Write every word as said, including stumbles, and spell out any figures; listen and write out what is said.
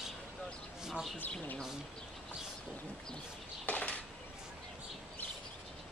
Մաքրություն են անում թողինքներ։